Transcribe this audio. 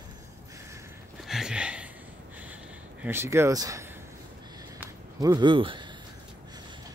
Okay, here she goes. Woohoo.